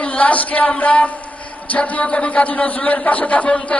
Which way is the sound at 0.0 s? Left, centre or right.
Left.